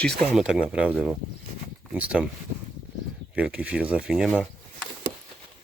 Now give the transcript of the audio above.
Wciskamy tak naprawdę, bo nic tam wielkiej filozofii nie ma.